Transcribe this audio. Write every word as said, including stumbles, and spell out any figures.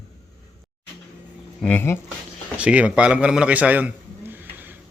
Mhm. Sige, magpaalam ka na muna kay Sayon.